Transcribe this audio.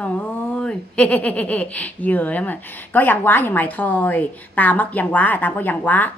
Ôi, vừa lắm mà. Có văn hóa như mày thôi, tao mất văn hóa, tao có văn hóa.